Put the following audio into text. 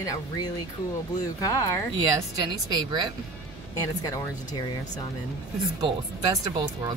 In a really cool blue car. Yes, Jenny's favorite. And it's got orange interior, so I'm in. This is both. Best of both worlds.